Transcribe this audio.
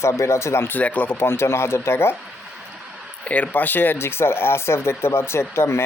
Update আছে, দাম হচ্ছে 1,55,000 টাকা। এর পাশে জিক্সার SF দেখতে পাচ্ছি একটা।